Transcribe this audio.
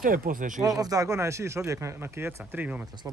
Te poslije šiša. Ovdje gona je šiš uvijek na keca, 3 mm slobodno.